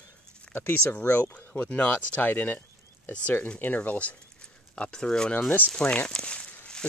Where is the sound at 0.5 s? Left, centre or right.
Left.